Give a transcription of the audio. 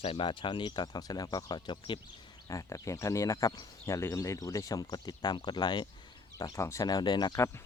ใส่บาตรเช้านี้ต่อทอง Channel ก็ขอจบคลิปแต่เพียงเท่านี้นะครับ อย่าลืมได้ดูได้ชมกดติดตามกดไลค์ต่อทอง Channel ด้วยนะครับ